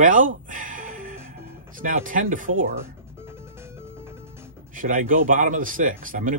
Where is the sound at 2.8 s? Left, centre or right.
Centre.